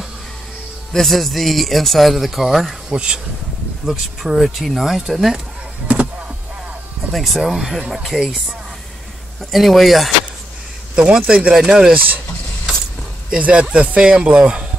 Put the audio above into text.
This is the inside of the car, which looks pretty nice, doesn't it? I think so. Here's my case. Anyway, the one thing that I noticed is that the fan blow.